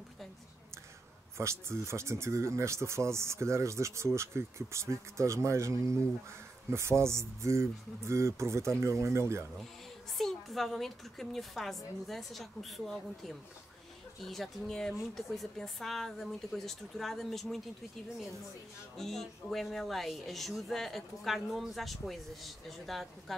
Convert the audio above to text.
Importante. Faz-te sentido nesta fase, se calhar és das pessoas que eu percebi que estás mais na fase de aproveitar melhor um MLA, não? Sim, provavelmente porque a minha fase de mudança já começou há algum tempo e já tinha muita coisa pensada, muita coisa estruturada, mas muito intuitivamente. E o MLA ajuda a colocar nomes às coisas, ajuda a colocar